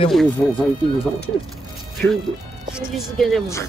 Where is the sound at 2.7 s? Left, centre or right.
Centre.